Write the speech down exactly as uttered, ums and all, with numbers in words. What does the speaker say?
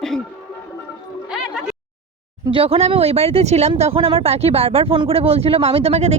যখন আমি ওই বাড়িতে ছিলাম তখন আমার পাখি বারবার ফোন করে বলছিল, মামি তোমাকে।